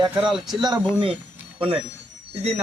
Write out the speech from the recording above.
ఎకరాల చిల్లర భూమి ఉన్నది. ఇది.